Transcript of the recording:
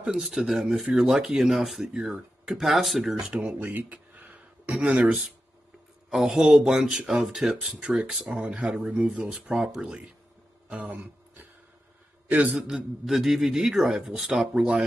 Happens to them if you're lucky enough that your capacitors don't leak, and there's a whole bunch of tips and tricks on how to remove those properly, is that the DVD drive will stop